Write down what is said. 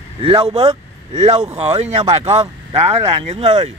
Lâu bớt, lâu khỏi nha bà con. Đó là những người.